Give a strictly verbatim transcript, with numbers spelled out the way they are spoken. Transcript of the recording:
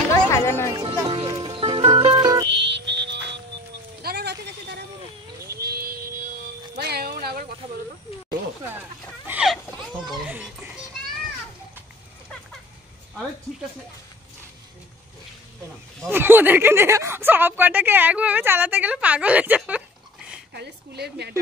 সাজানো হয়েছে। আরে ঠিক আছে, ওদেরকে নিয়ে সব কটাকে একভাবে চালাতে গেলে পাগল হয়ে যাবে। তাহলে স্কুলের।